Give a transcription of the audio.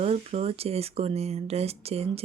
Door close చేసుకొని dress change.